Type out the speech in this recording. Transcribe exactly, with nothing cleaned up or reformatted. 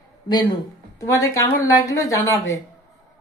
Menu. তোমাদের কেমন লাগলো জানাবে।